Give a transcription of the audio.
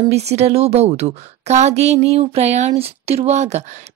ಪ್ರಾರಂಭಿಸಿರಲೂಬಹುದು. ಕಾಗೆ ನೀವು ಪ್ರಯಾಣಿಸುತ್ತಿರುವಾಗ.